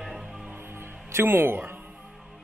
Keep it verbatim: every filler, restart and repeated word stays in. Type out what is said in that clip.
Two more.